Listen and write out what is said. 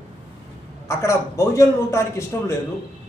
అక్కడ బహుజనులు ఉండటానికి ఇష్టం లేదు.